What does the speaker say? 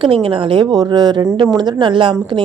அமுக்குனீங்கனாலே ஒரு 2-3 தடவை நல்லா அமுக்குனீங்க.